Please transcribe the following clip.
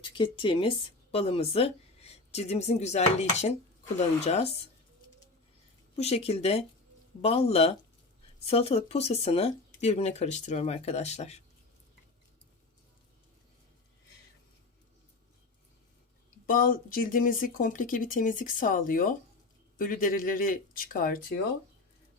Tükettiğimiz balımızı cildimizin güzelliği için kullanacağız. Bu şekilde balla salatalık posasını birbirine karıştırıyorum arkadaşlar. Bal cildimizi komplike bir temizlik sağlıyor. Ölü derileri çıkartıyor.